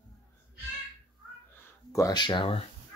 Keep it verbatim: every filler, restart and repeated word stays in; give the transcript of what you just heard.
Glass shower.